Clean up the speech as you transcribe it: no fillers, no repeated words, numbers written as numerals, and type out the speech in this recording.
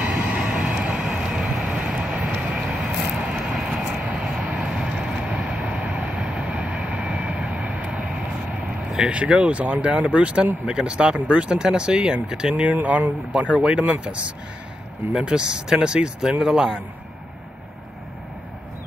Here she goes, on down to Bruceton, making a stop in Bruceton, Tennessee, and continuing on her way to Memphis. Memphis, Tennessee's the end of the line.